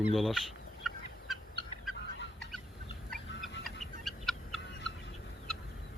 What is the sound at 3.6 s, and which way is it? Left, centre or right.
Fowl, centre.